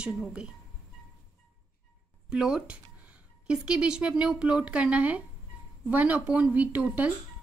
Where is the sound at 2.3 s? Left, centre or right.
Centre.